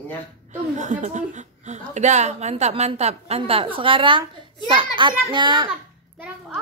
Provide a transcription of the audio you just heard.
Tumbuknya pun. Udah, mantap, mantap, mantap. Sekarang saatnya.